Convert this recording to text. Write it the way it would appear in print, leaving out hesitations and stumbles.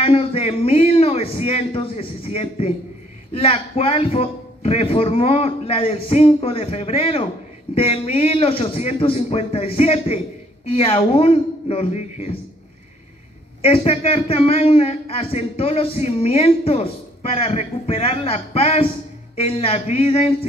De 1917, la cual reformó la del 5 de febrero de 1857 y aún nos rige. Esta Carta Magna asentó los cimientos para recuperar la paz en la vida.